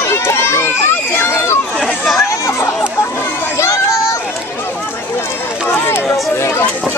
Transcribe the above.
Yeah.